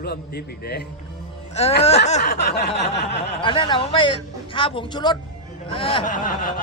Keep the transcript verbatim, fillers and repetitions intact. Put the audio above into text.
ร่วมทริปอีกเด้ เออ อันนั้นเอาไว้ค่าผงชูรสเออ